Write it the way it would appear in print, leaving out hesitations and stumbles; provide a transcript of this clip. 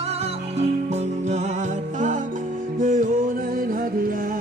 Pangarap ngayon ay nagla.